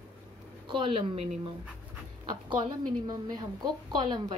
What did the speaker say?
Column minimum. अब column minimum में हमको कॉलम।